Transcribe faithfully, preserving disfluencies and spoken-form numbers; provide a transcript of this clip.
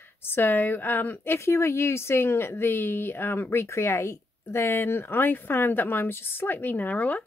So um, if you were using the um, Recreate, then I found that mine was just slightly narrower.